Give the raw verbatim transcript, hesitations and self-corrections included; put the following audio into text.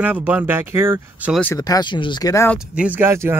Have a button back here. So let's say the passengers get out. These guys do